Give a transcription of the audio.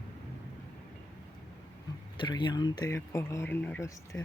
Троянда, яка гарно росте.